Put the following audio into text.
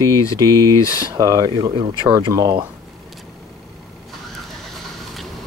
C's, D's, it'll charge them all.